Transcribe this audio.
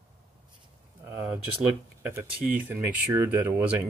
Just look at the teeth and make sure that it wasn't